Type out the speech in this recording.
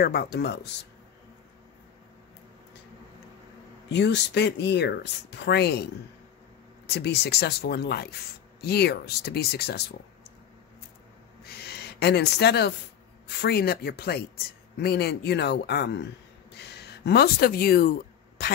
About the most. You spent years praying to be successful in life. Years to be successful. And instead of freeing up your plate, meaning, most of you